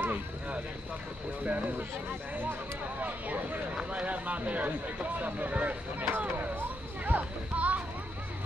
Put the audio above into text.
They might have them out there. They put stuff over there.